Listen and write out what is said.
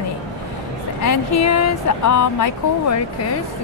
And here's my co-workers.